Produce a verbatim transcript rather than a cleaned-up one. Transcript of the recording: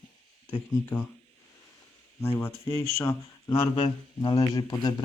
Technika najłatwiejsza. Larwę należy podebrać.